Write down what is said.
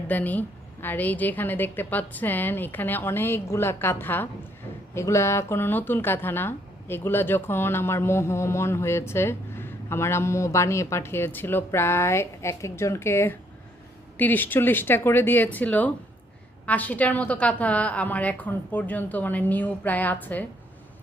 দানি। আর এই যে এখানে দেখতে পাচ্ছেন, এখানে অনেকগুলা কাঁথা। এগুলা কোনো নতুন কাঁথা না, এগুলা যখন আমার মোহ মন হয়েছে আমার আম্মু বানিয়ে পাঠিয়েছিল। প্রায় এক একজনকে 30-40টা করে দিয়েছিল। 80টার মতো কাঁথা আমার এখন পর্যন্ত মানে নিউ প্রায় আছে।